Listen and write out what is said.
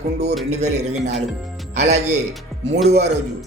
11/2024. అలాగే మూడవ రోజు.